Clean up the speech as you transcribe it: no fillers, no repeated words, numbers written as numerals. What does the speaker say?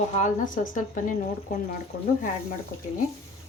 ಹಾಲನ್ನ ಸ್ವಲ್ಪ ಸ್ವಲ್ಪನೇ ನೋಡ್ಕೊಂಡು ಮಾಡಿಕೊಂಡು ಆ್ಯಡ್ ಮಾಡ್ಕೊತೀನಿ.